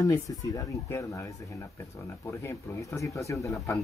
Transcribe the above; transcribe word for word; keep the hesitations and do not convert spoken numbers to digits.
Necesidad interna a veces en la persona. Por ejemplo, en esta situación de la pandemia,